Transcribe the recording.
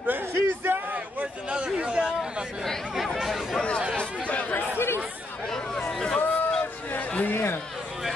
She's down. Where's another girl? Leanne.